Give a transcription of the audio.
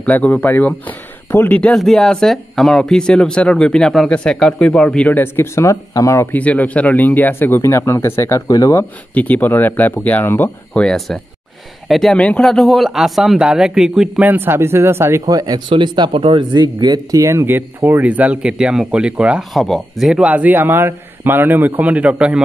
Apply কৰিব পাৰিব। ফুল details দিয়া আছে আমাৰ অফিচিয়েল ৱেবছাইটত গৈ পিনে আপোনালোকে চেক আউট কৰিব আৰু ভিডিঅ' ডেছক্ৰিপশ্যনত আমাৰ অফিচিয়েল ৱেবছাইটৰ লিংক দিয়া আছে, গৈ পিনে আপোনালোকে চেক আউট কৰি ল'ব কি কি পদৰ এপ্লাই প্ৰক্ৰিয়া আৰম্ভ হৈ আছে। এতিয়া মেইন কথাটো হ'ল, আছাম ডাইৰেক্ট ৰিক্ৰুইটমেণ্ট ছাৰ্ভিচেছৰ 441টা পদৰ যি grade 3 and grade 4 result কেতিয়া মুকলি কৰা হ'ব? যিহেতু আজি আমাৰ মাননীয় মুখ্যমন্ত্ৰী ডক্টৰ হিমন্ত।